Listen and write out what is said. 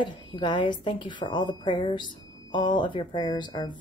You guys, thank you for all the prayers. All of your prayers are